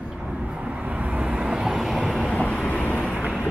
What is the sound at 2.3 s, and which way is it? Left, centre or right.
Vehicle, left.